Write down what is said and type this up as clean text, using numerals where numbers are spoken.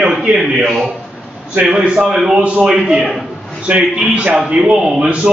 有电流，所以会稍微啰嗦一点。所以第一小题问我们说。